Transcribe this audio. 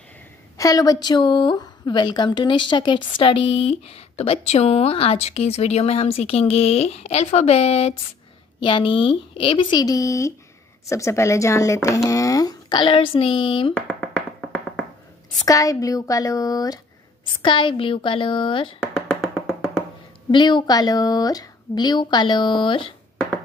Hello बच्चों, welcome to Nishtha kids study. तो बच्चों, आज की इस वीडियो में हम सीखेंगे अल्फ़ाबेट्स यानी ABCD। सबसे पहले जान लेते हैं colours name. Sky blue colour, sky blue colour, blue colour, blue colour.